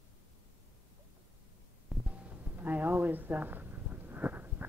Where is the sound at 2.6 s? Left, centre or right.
Right.